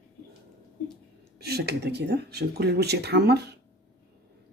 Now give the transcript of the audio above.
بالشكل ده كده عشان كل الوش يتحمر.